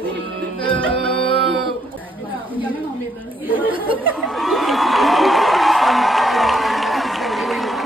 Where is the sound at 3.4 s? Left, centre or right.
Centre.